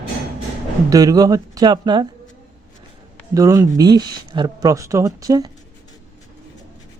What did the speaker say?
দৈর্ঘ্য হচ্ছে আপনার ধরুন 20 আর প্রস্থ হচ্ছে।